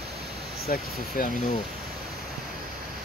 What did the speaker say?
C'est ça qu'il faut faire, Mino.